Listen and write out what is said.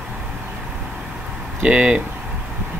Ces.